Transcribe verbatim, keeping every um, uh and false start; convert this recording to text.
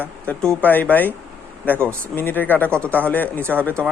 তো two pi by, দেখো, মিনিটের কাটা কত? তাহলে নিচে হবে তোমার।